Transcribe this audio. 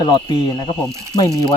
ลอดปีนะครับผมไม่มีวัน